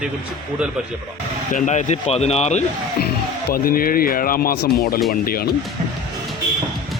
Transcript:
കുറിച്ച് കൂടുതൽ പരിചയപ്പെടാം. 2016 17 ഏഴാം മാസം മോഡൽ വണ്ടിയാണ്.